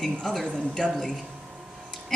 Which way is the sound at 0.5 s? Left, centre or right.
Centre.